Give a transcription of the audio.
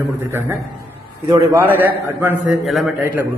கொடுத்துருக்காங்க. இதோடைய வாடகை, அட்வான்ஸு எல்லாமே டைட்டில்.